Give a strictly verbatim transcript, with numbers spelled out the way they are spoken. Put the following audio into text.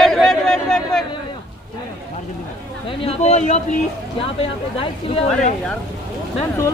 Wait wait wait wait. Ma'am यहाँ पे, please. यहाँ पे यहाँ पे guys. अरे यार। Ma'am.